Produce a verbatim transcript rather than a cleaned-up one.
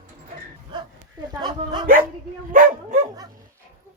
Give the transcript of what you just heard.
என் தங்கம், நீ இருக்கியம்மா.